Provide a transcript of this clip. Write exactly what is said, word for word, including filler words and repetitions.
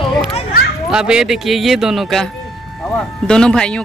अब ये देखिए, ये दोनों का, दोनों भाइयों।